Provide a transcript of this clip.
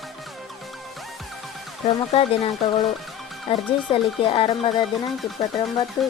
ಪ್ರಮುಖ ದಿನಾಂಕಗಳು: ಅರ್ಜಿ ಸಲ್ಲಿಕೆ ಆರಂಭದ ದಿನಾಂಕ 29.